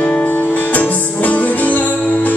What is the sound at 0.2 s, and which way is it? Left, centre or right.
Music, left.